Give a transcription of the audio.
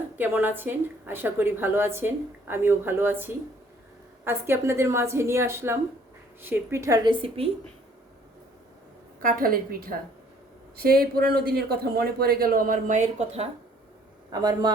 কেমন আছেন? আশা করি ভালো আছেন। আমিও ভালো আছি। আজকে আপনাদের মাঝে নিয়ে আসলাম সে পিঠার রেসিপি, কাঁঠালের পিঠা। সেই পুরানো দিনের কথা মনে পড়ে গেল, আমার মায়ের কথা। আমার মা।